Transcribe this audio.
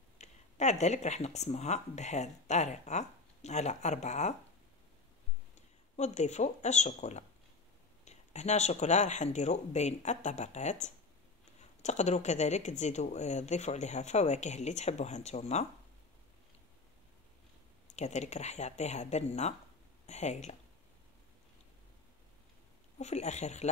بعد ذلك راح نقسموها بهذه الطريقة على 4 وتضيفوا الشوكولا. هنا الشوكولا راح نديرو بين الطبقات، تقدروا كذلك تزيدوا تضيفوا عليها فواكه اللي تحبوها نتوما، كذلك راح يعطيها بنة هايلة. وفي الأخير.